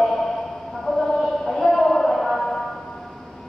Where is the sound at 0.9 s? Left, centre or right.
Centre.